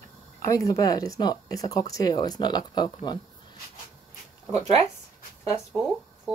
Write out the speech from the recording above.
I think it's a bird. It's not, it's a cockatiel. It's not like a Pokemon. I got dress, first of all, for